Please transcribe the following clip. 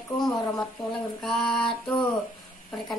Warahmatullahi wabarakatuh.